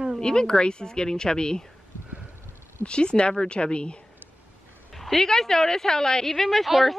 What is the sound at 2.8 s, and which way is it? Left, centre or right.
A woman's voice, left.